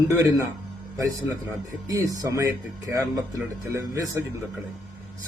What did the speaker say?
കൊണ്ടുവരുന്ന പരിശ്രമത്തിലാണ് അദ്ദേഹം. ഈ സമയത്ത് കേരളത്തിലുള്ള ചില വിഷജന്തുക്കളെ